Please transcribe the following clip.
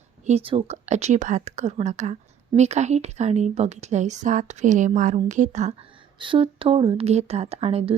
ही चूक अजिबात करू नका. मी काही ठिकाणी बघितलंय, 7 फेरे मारून घेता, सूत तोडून घेतात आणि.